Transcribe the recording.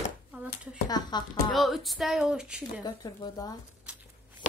Allah töş. Ha ha ha. Yo 3-də, yo 2-də. Götür bu da.